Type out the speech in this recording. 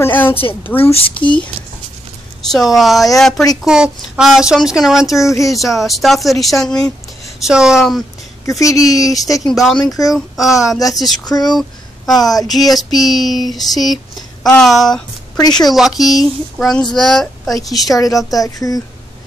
Pronounce it Brewski. So, yeah, pretty cool. So I'm just going to run through his stuff that he sent me. So, Graffiti Sticking Bombing Crew. That's his crew. GSBC. Pretty sure Lucky runs that. Like, he started up that crew.